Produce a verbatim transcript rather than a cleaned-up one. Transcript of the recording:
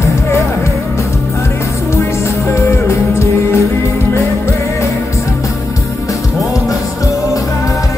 And it's whispering, telling me things on the storm that.